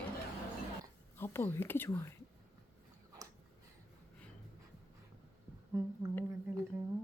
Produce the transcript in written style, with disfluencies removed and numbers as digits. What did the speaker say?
아빠 왜 이렇게 좋아해?